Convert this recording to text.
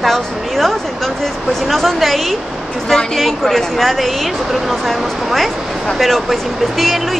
Estados Unidos. Entonces, pues si no son de ahí y ustedes tienen curiosidad de ir, nosotros no sabemos cómo es, pero pues investiguenlo.